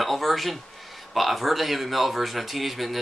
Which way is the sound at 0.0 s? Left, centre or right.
Centre.